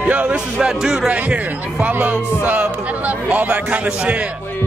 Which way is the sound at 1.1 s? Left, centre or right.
Right.